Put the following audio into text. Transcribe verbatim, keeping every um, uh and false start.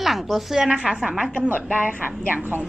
หลังตัวเสื้อนะคะ สามารถกำหนดได้ค่ะ อย่างของ